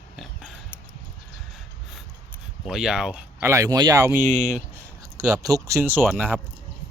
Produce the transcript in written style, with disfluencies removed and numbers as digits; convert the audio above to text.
หัวยาว อะไหล่หัวยาวมี เกือบทุกชิ้นส่วนนะครับ